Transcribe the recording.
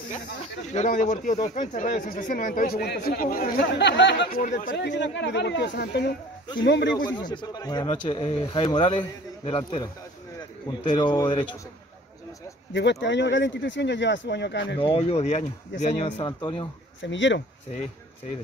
Programa Deportivo Todo Cancha, Radio Sensación 98.5. Buenas noches, jugador del partido, Club Deportivo San Antonio, su nombre y posición. Buenas noches, Javier Morales, delantero, puntero derecho. Llegó este año acá a la institución, ya lleva su año acá en el No, llevo 10 años, 10 años en San Antonio. Semillero. Sí.